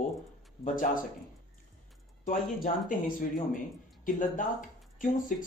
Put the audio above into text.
बचा सकें। तो आइए जानते हैं इस वीडियो में कि लद्दाख क्यों 6